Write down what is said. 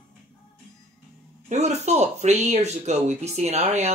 Who would have thought 3 years ago we'd be seeing Ariana